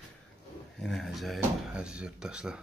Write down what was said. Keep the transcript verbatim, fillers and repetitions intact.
Yine ajoyib, aziz yurtdoshlar.